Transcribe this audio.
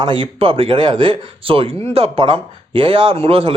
ஆனால் இப்போ அப்படி கிடையாது. ஸோ இந்த படம் ஏஆர் முருகதாஸ்.